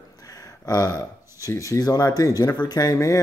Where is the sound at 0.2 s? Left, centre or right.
Left.